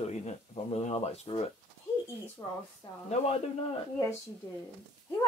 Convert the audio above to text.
Still eating it. If I'm really hungry, I'm like, screw it. He eats raw stuff. No, I do not. Yes, you do. He